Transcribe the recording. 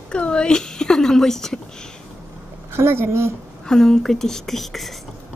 かわいい。鼻も一緒に。花じゃねえ。鼻もこうやってヒクヒクさせて。